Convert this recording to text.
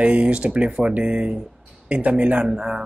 I used to play for the Inter Milan.